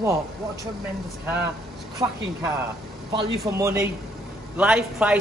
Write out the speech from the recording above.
What a tremendous car. It's a cracking car. Value for money. Live price.